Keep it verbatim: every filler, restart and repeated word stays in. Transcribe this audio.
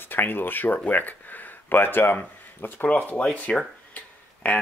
Tiny little short wick. But um, let's put off the lights here.